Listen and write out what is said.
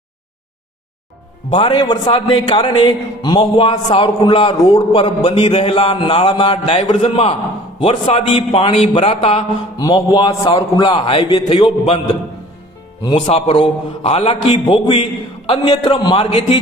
ભારે વરસાદને કારણે મહુવા સાવરકુંડલા રોડ પર બની રહેલા નાળાના ડાયવર્ઝનમાં વરસાદી પાણી ભરાતા મહુવા સાવરકુંડલા હાઈવે થયો બંધ. મુસાફરો હાલાકી ભોગવી અન્યત્ર માર્ગેથી.